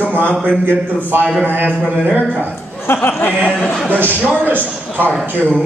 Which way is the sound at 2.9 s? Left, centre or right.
Left.